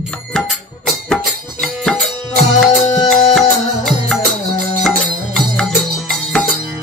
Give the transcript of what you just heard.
(no speech)